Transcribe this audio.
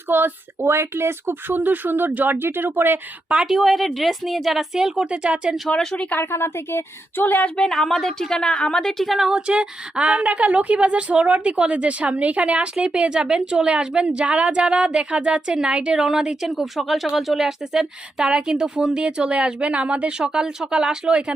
Weightless খুব সুন্দর সুন্দর জর্জেটের উপরে পার্টি ওয়ারের ড্রেস নিয়ে যারা সেল করতে চাচ্ছেন, সরাসরি কারখানা থেকে চলে আসবেন। আমাদের ঠিকানা হচ্ছে ঢাকা লক্ষ্মীবাজার সোহরাওয়ার্দী কলেজের সামনে। এখানে আসলেই পেয়ে যাবেন, চলে আসবেন। যারা যারা দেখা যাচ্ছে নাইটে রওনা দিচ্ছেন, খুব সকাল সকাল চলে আসতেছেন, তারা কিন্তু ফোন দিয়ে চলে আসবেন। আমাদের সকাল সকাল আসলেও এখান।